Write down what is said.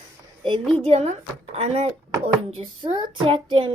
Videonun ana oyuncusu traktörümüz.